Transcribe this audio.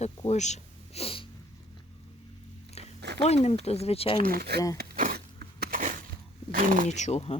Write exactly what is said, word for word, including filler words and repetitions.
Також. Хвойним, то, звичайно, це їм нічого.